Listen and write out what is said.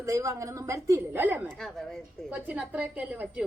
ദൈവം അങ്ങനൊന്നും വരുത്തിയില്ലല്ലോ അല്ലേ അമ്മേ? അതെ, വരുത്തി. കൊച്ചിന് അത്രയൊക്കെ അല്ലേ പറ്റൂ.